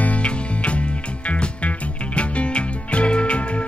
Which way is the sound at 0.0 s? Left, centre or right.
Left.